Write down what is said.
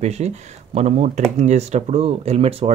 చెప్పేసి మనము ట్రెక్కింగ్ చేసేటప్పుడు హెల్మెట్స్.